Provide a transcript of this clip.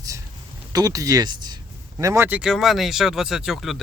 Тут є. Нема тільки в мене і ще в 20 людей.